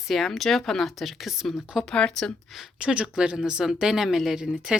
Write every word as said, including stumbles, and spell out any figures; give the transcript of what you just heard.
Tavsiyem cevap anahtarı kısmını kopartın. Çocuklarınızın denemelerini,